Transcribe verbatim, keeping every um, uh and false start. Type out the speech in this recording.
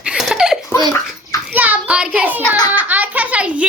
Üç. Ya bu Arkadaşlar. Ya, arkadaşlar.